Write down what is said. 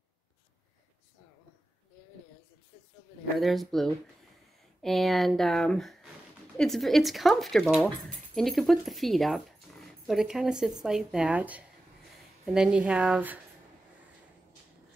So there it is. It sits over there. There's Blue. And it's comfortable, and you can put the feet up, but it kind of sits like that. And then you have